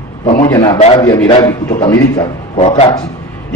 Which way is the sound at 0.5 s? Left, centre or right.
Centre.